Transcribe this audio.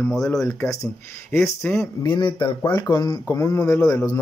Modelo del casting. Este viene tal cual como un modelo de los